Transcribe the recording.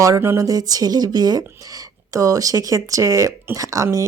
বড় ননদের ছেলের বিয়ে, তো সেক্ষেত্রে আমি